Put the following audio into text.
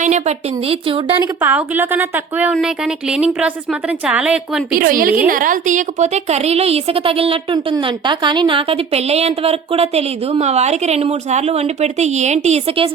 పైనే పట్టింది. చూడ్డానికి పావు కిలో కన్నా తక్కువే ఉన్నాయి, కానీ క్లీనింగ్ ప్రాసెస్ మాత్రం చాలా ఎక్కువ అనిపించింది. ఈ రొయ్యలకి నరాలు తీయకపోతే కర్రీలో ఇసుక తగిలినట్టు ఉంటుందంట. కానీ నాకు అది పెళ్ళయ్యేంత వరకు కూడా తెలీదు. మా వారికి 2-3 సార్లు వండి పెడితే ఏంటి ఇసుకేసి.